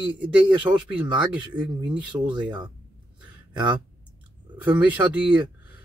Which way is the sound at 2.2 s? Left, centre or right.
Centre.